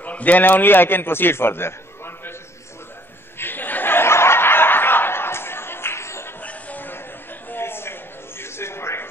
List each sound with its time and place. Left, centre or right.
0.0 s a man's voice: left
3.3 s laughter: left
6.4 s a sound: left